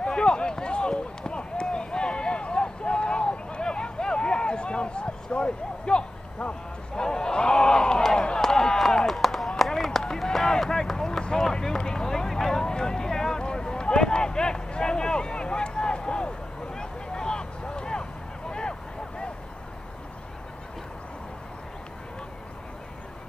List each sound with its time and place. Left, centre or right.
0.0 s run: left
7.0 s a sound: centre
8.4 s chop: centre
10.3 s run: centre
11.6 s vehicle: centre
13.4 s a sound: left
18.5 s vehicle: left